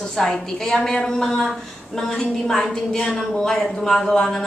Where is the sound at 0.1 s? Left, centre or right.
Centre.